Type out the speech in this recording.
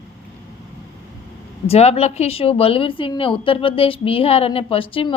જવાબ લખીશું. બલવીરસિંહને ઉત્તર પ્રદેશ, બિહાર અને પશ્ચિમ.